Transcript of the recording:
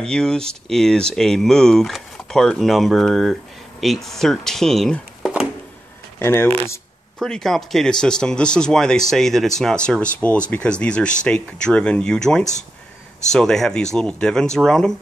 Used is a Moog part number 813, and it was pretty complicated system. This is why they say that it's not serviceable, is because these are stake driven U-joints, so they have these little divots around them.